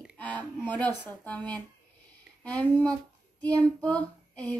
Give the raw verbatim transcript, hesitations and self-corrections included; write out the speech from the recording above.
Amoroso también. Al mismo tiempo es